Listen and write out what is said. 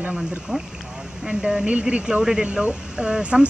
வந்திருக்கோம். And Nilgiri clouded yellow, some.